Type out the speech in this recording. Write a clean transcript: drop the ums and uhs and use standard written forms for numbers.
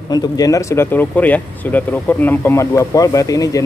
Untuk zener sudah terukur ya, sudah terukur 6,2 volt, berarti ini